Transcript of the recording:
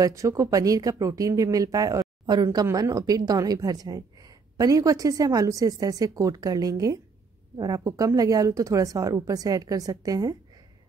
बच्चों को पनीर का प्रोटीन भी मिल पाए और उनका मन और पेट दोनों ही भर जाए। पनीर को अच्छे से हम आलू से इस तरह से कोट कर लेंगे और आपको कम लगे आलू तो थोड़ा सा और ऊपर से ऐड कर सकते हैं।